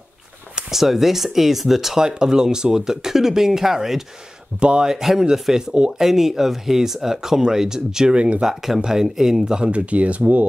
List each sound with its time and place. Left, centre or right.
0.7 s speech: centre
2.0 s speech: centre
4.6 s speech: right
4.8 s speech: centre
9.7 s speech: right